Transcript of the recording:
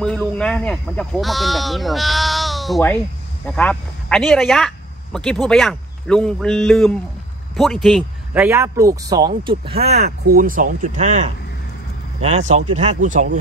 มือลุงนะเนี่ยมันจะโค้งมาเป็นแบบนี้เลย สวยนะครับ อันนี้ระยะเมื่อกี้พูดไปยังลุงลืมพูดอีกทีระยะปลูก 2.5 คูณ 2.5 นะ 2.5 คูณ